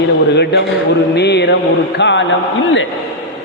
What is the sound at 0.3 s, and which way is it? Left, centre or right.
A man's voice, left.